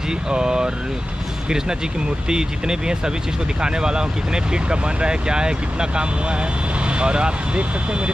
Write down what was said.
जी और कृष्णा जी की मूर्ति जितने भी हैं सभी चीज़ को दिखाने वाला हूँ, कितने फीट का बन रहा है, क्या है, कितना काम हुआ है। और आप देख सकते हैं मेरे।